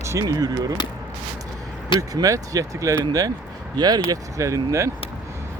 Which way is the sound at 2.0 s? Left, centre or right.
Right.